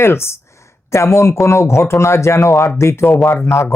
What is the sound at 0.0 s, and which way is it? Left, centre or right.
Speech, left.